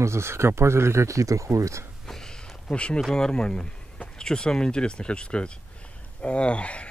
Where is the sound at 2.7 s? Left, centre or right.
Left.